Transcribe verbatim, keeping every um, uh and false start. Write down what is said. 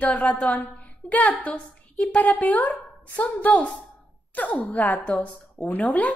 El ratón. Gatos. Y para peor, son dos. Dos gatos. Uno blanco.